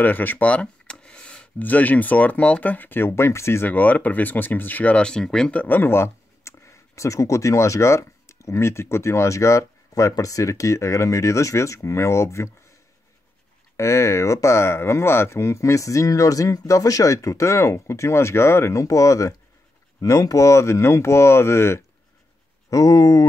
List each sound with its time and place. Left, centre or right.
0.0 s speech: left
3.6 s speech: left
5.0 s speech: centre
5.6 s speech: left
13.7 s speech: left
22.7 s speech: left